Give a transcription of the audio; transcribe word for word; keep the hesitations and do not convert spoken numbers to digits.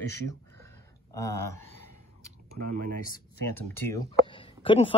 Issue. Uh, put on my nice Phantom two. Couldn't find.